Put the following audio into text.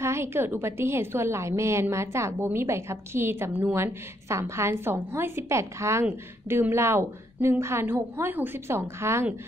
ພາໃຫ້ເກີດອຸບັດຕິເຫດສ່ວນຫຼາຍແມ່ນມາຈາກບໍ່ມີໃບຂັບຂີ່ຈຳນວນ 3,218 ຄັ້ງ, ດື່ມເຫຼົ້າ 1,662 ຄັ້ງ,